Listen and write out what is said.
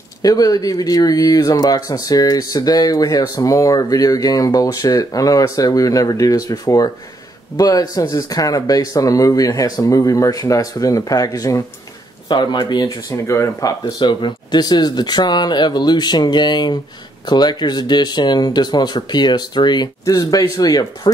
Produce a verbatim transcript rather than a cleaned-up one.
Hillbilly D V D Reviews unboxing series. Today we have some more video game bullshit. I know I said we would never do this before, but since it's kind of based on a movie and has some movie merchandise within the packaging, I thought it might be interesting to go ahead and pop this open. This is the Tron Evolution game, Collector's Edition. This one's for P S three. This is basically a pre